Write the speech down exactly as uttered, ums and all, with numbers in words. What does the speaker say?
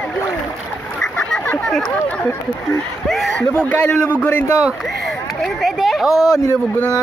Lubog ka, ilulubog ko rin to. Eh, pwede? Oo, nilubog ko na nga.